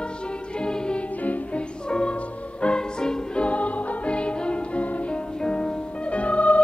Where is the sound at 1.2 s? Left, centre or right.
Left.